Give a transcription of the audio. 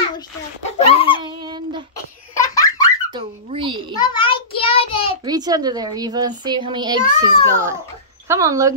And 3. Mom, I get it. Reach under there, Eva, and see how many eggs she's got. Come on, Logan.